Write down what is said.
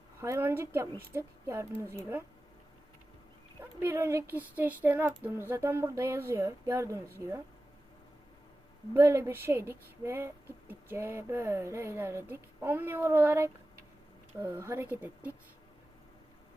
Hayvancık yapmıştık gördüğünüz gibi. Bir önceki stage'de ne yaptığımız zaten burada yazıyor gördüğünüz gibi. Böyle bir şeydik ve gittikçe böyle ilerledik. Omnivore olarak hareket ettik.